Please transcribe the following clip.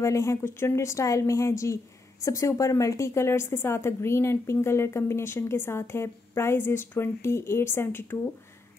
वाले हैं, कुछ चुनरी स्टाइल में हैं जी। सबसे ऊपर मल्टी कलर्स के साथ है, green and pink colour combination के साथ है। Price is 2872।